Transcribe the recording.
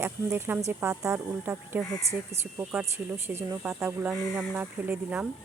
এখন দেখলাম যে পাতার উল্টা পিঠে হচ্ছে কিছু পোকার ছিল, সেজন্য পাতাগুলো নিলাম না, ফেলে দিলাম।